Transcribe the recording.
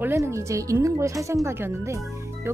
원래는 이제 있는 걸 살 생각이었는데.